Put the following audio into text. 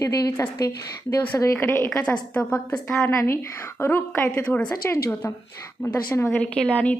ती देवीच असते. देव सगळीकडे एकच असतं, फक्त स्थान आणि रूप काय ते थोडंसं चेंज होतं. मग दर्शन वगैरे केलं आणि.